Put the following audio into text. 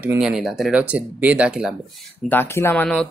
তুমি নিয়ে নিলা, তাহলে এটা হচ্ছে বেদাখিলা। দাখিলা মানে।